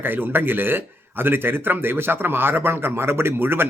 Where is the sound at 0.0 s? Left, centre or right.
Right.